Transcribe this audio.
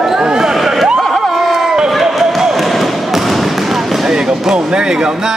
There you go. Boom. There you go. Nice.